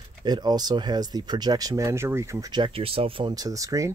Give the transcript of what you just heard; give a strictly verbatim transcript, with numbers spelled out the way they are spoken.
It also has the projection manager where you can project your cell phone to the screen.